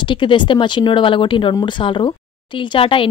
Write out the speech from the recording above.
Stick తెస్తే మా చిన్నోడు వలగొట్టి 2-3 సార్లు. స్టీల్ చాట.